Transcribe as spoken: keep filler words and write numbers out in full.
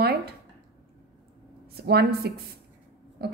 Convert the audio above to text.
Point one six.